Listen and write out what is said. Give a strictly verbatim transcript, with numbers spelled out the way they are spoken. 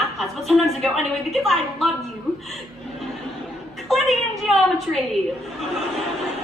Class, but sometimes I go anyway because I love you. Euclidean geometry.